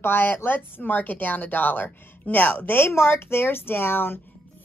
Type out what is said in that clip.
Buy it. Let's mark it down $1. No, they mark theirs down.